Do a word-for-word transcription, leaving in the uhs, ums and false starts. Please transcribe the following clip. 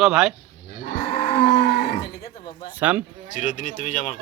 ভাই শ্যাম। চিরদিনই তুমি যে আমার।